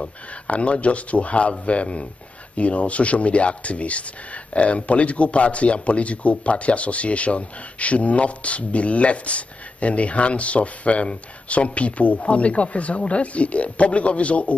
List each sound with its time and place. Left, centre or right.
0.0 s speech: left